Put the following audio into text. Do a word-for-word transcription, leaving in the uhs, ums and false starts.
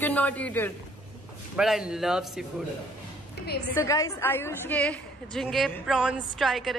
Cannot eat it, but I love seafood. So guys, Ayush ये झींगे prawns try करें।